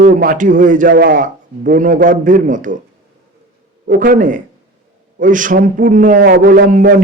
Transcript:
মাটি হয়ে যাওয়া বনগর্ভের মতো। ওখানে ওই সম্পূর্ণ অবলম্বন।